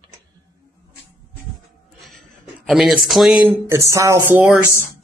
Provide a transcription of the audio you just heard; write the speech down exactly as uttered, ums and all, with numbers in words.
I mean, it's clean, it's tile floors.